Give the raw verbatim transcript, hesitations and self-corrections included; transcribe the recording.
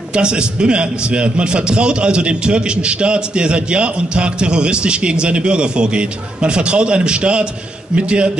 Das ist bemerkenswert. Man vertraut also dem türkischen Staat, der seit Jahr und Tag terroristisch gegen seine Bürger vorgeht. Man vertraut einem Staat, mit der